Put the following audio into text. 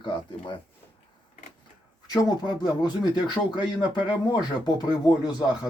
Тікатиме. В чому проблема? Розумієте, якщо Україна переможе, попри волю Заходу,